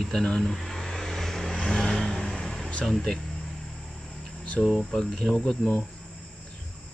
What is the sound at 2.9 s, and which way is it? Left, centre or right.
Speech, centre.